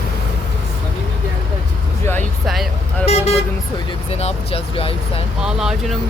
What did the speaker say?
Samimi geldi açıkçası. Rüya Yüksel araba olmadığını söylüyor bize. Ne yapacağız Rüya Yüksel? Vallahi canım.